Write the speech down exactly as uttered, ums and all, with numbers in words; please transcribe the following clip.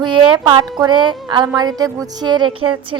ধুয়ে পাট করে আলমারিতে গুছিয়ে রেখেছি।